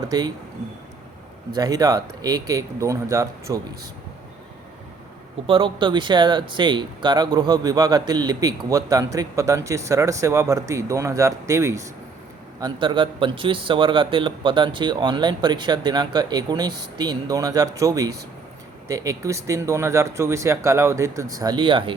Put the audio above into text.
भरती जाहिरात 1/1/2024. उपरोक्त विषयाचे कारागृह विभागातील लिपिक व तांत्रिक पदांची सरळ सेवा भरती 2023 अंतर्गत 25 संवर्गातील पदांची ऑनलाईन परीक्षा दिनांक 19/3/2024 ते 21/3/2024 या कालावधीत झाली आहे.